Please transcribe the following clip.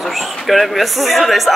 Göremiyorsunuzdur da işte.